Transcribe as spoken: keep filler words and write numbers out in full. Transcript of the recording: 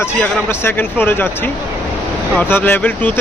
আছি, এখন আমরা সেকেন্ড ফ্লোরে যাচ্ছি, অর্থাৎ লেভেল টুতে।